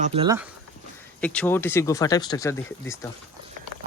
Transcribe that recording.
आपल्याला एक छोटीशी गुफा टाईप स्ट्रक्चर दिसतं.